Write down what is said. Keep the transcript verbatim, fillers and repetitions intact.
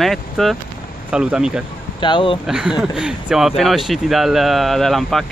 Net. Saluta Michael. Ciao. Siamo appena usciti dal, dall'Unpack.